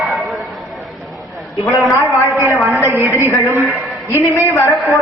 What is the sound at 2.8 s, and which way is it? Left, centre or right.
Speech, right.